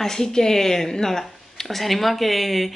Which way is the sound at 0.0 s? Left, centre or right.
Centre.